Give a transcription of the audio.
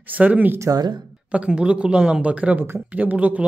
Sarı miktarı. Bakın burada kullanılan bakıra bakın. Bir de burada kullanılan